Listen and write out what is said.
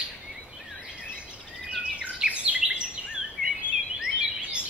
(no speech)